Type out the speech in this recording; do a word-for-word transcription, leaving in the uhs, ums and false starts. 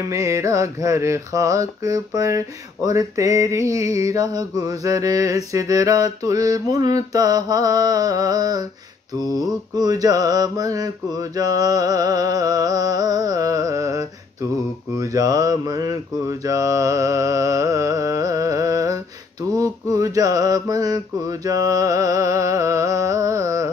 मेरा घर खाक पर और तेरी राह गुजर सिदरातुल मुंतहा। तू कुजा मन कुजा, तू कुजा मन कुजा, तू कुजा मन कुजा।